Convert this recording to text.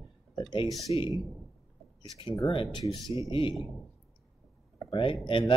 That AC is congruent to CE, right? And